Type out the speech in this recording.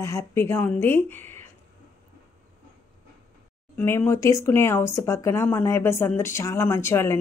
హ్యాపీగా ఉంది. మేము తీసుకునే హౌస్ పక్కన మా నైబర్స్ అందరూ చాలా మంచివాళ్ళండి.